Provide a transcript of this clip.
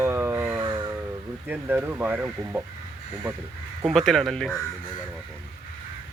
വൃത്യൻ ധനു മകരം കുംഭത്തിൽ. കുംഭത്തിലാണല്ലേ? 3-4 മാസം.